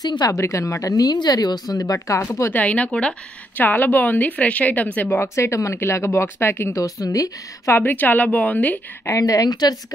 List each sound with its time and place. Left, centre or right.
0.0 s a woman's voice: left
0.3 s speech: left
2.5 s a woman's voice: left
3.5 s a woman's voice: left
5.3 s speech: left
6.8 s a woman's voice: left
7.7 s a woman's voice: left
9.0 s speech: left